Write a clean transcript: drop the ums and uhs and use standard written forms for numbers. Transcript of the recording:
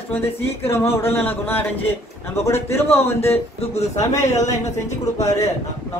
வந்து சீக்கிரமா உடல்நல குணம் அடைஞ்சு நம்ம கூட திரும்ப வந்து புது புது சமையல்கள்லாம் இன்னும் செஞ்சு கொடுப்பாரு.